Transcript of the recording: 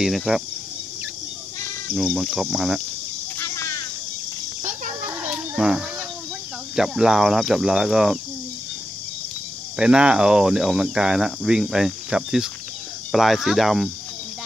นะครับ นู่นบังกอบมาแล้ว มา จับราวนะครับ จับราวแล้วก็ ไปหน้าโอ้นี่ออกกำลังกายนะวิ่งไปจับที่ ปลายสีดำ